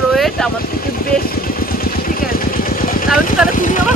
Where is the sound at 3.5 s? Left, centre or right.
Left.